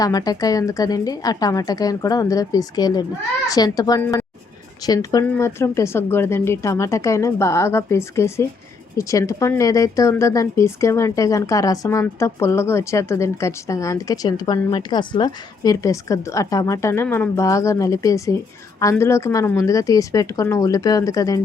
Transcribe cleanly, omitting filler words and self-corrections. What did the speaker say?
టమాటాకాయ ఉంది కదండి, ఆ టమాటాకాయను కూడా అందులో పిసికేయాలండి. చింతపండు మాత్రం పిసకూడదండి. టమాటాకాయని బాగా పిసికేసి ఈ చింతపండు ఏదైతే ఉందో దాన్ని పిసికామంటే కనుక ఆ రసం అంతా పుల్లగా వచ్చేస్తుందండి ఖచ్చితంగా. అందుకే చింతపండు మట్టుకు అసలు మీరు పిసకద్దు. ఆ టమాటానే మనం బాగా నలిపేసి అందులోకి మనం ముందుగా తీసి పెట్టుకున్న ఉల్లిపాయ ఉంది కదండి.